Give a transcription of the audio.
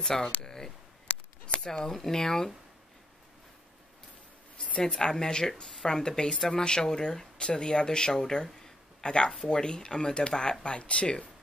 It's all good. So now, since I measured from the base of my shoulder to the other shoulder, I got 40. I'm going to divide by 2.